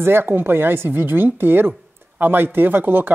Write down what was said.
Quiser acompanhar esse vídeo inteiro, a Maitê vai colocar.